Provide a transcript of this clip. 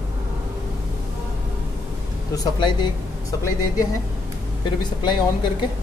तो सप्लाई दे दिया है। फिर अभी सप्लाई ऑन करके।